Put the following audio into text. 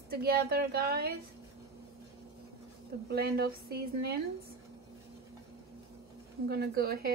Together, guys, the blend of seasonings. I'm gonna go ahead.